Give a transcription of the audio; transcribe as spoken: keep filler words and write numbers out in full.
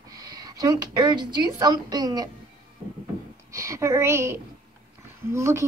I don't care, just do something. Hurry. I'm looking.